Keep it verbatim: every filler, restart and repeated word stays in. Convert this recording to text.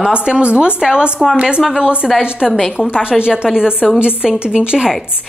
Nós temos duas telas com a mesma velocidade também, com taxa de atualização de cento e vinte hertz.